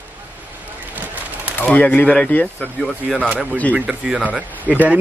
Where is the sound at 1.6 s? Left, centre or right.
Centre.